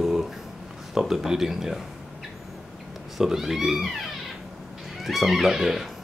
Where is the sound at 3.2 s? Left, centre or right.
Centre.